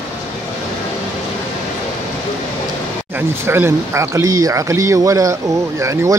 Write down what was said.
يعني فعلا عقلية ولا يعني ولا.